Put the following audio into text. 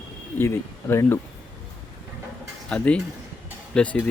ఇది రెండు, అది ప్లస్ ఇది.